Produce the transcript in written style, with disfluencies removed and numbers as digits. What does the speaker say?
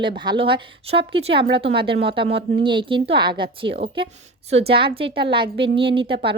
ভালো হয়, সব কিছু আমরা তোমাদের মতামত নিয়েই কিন্তু আগাচ্ছি। ওকে, সো যার যেটা লাগবে নিয়ে নিতে পারো।